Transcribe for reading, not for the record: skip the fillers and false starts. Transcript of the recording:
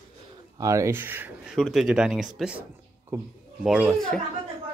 আর এই শুরুতে যে ডাইনিং স্পেস খুব বড় আছে।